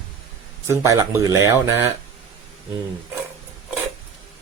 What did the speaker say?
ซึ่งไปหลักหมื่นแล้วนะฮะ